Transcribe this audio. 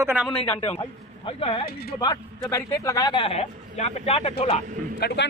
का नाम नहीं जानते होंगे। भाई जो है, ये जो बस से बैरिकेड लगाया गया है, यहाँ पे चाट छोला का दुकान।